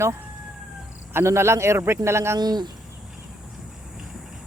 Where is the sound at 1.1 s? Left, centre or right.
Right.